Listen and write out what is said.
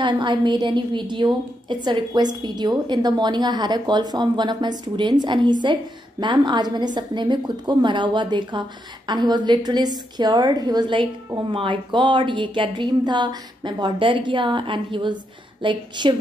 Time I made any video, it's a request video. In the morning I had a call from one of my students and he said, ma'am आज मैंने सपने में खुद को मरा हुआ देखा। And he was literally scared. He was like, oh my God, ये क्या ड्रीम था, मैं बहुत डर गया। And he was like